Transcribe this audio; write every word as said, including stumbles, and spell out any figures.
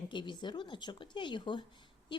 Такий візеруночок, от я його і